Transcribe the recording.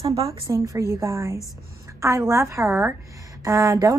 Unboxing for you guys. I love her. Don't